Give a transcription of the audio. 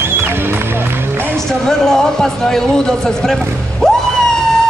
Nešto vrlo opasno i ludo se sprema.